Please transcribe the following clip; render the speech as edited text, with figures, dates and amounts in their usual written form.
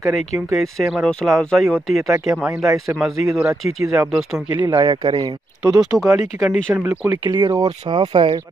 करें, क्योंकि इससे हमारी हौसला अफजाई होती है ताकि हम आइंदा इससे मज़ीद और अच्छी चीज़ें आप दोस्तों के लिए लाया करें। तो दोस्तों गाड़ी की कंडीशन बिल्कुल क्लियर और साफ़ है।